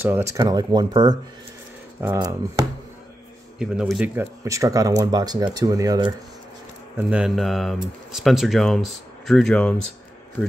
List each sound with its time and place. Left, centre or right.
0.0 s speech: centre
3.5 s speech: centre
7.0 s speech: centre